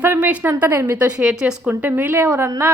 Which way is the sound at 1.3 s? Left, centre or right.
Centre.